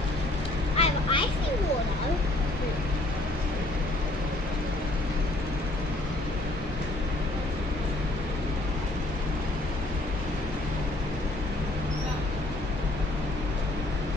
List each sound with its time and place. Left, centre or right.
0.7 s vehicle: left